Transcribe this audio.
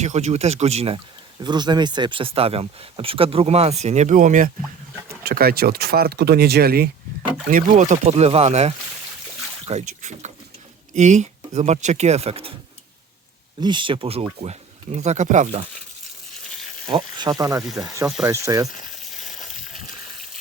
Chodziły też godzinę. W różne miejsca je przestawiam. Na przykład brugmansję. Nie było mnie, czekajcie, od czwartku do niedzieli. Nie było to podlewane. Czekajcie chwilkę. I zobaczcie, jaki efekt. Liście pożółkły. No taka prawda. O, szatana widzę. Siostra jeszcze jest.